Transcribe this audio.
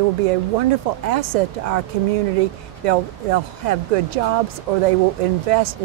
It will be a wonderful asset to our community. They'll have good jobs, or they will invest.